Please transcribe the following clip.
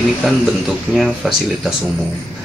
Ini kan bentuknya fasilitas umum.